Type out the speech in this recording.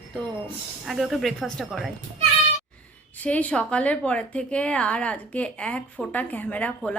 তো আগে ওকে ব্রেকফাস্টটা করাই। সেই সকালের পরের থেকে আর আজকে এক ফোঁটা ক্যামেরা খোলা।